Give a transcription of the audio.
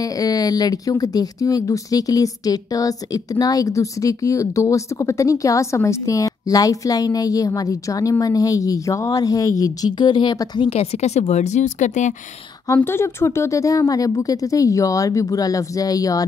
लड़कियों को देखती हूँ एक दूसरे के लिए स्टेटस इतना, एक दूसरे की दोस्त को पता नहीं क्या समझते हैं। लाइफ लाइन है ये, हमारी जाने मन है, ये यार है, ये जिगर है, पता नहीं कैसे कैसे वर्ड्स यूज़ करते हैं। हम तो जब छोटे होते थे हमारे अब्बू कहते थे यार भी बुरा लफ्ज़ है, यार।